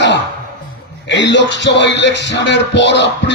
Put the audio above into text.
এই লোকসভা ইলেকশনের পর আপনি।